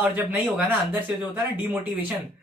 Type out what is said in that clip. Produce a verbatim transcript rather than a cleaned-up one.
और जब नहीं होगा ना, अंदर से जो होता है ना डीमोटिवेशन।